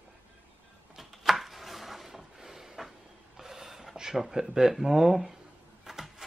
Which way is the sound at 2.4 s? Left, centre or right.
Centre.